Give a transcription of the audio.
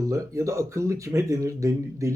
Ya da akıllı kime denir, deli.